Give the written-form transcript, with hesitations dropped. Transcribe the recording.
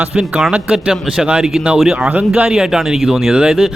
അസ്മിൻ കണക്കറ്റം ശകാരിക്കുന്ന ഒരു അഹങ്കാരിയായിട്ടാണ് എനിക്ക് തോന്നിയത്. അതായത്